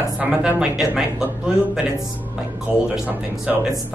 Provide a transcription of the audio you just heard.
Some of them, like, it might look blue, but it's like gold or something. So it's